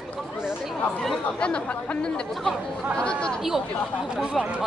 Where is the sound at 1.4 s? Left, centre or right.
Left.